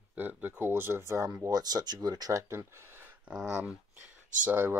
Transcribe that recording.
the cause of why it's such a good attractant. So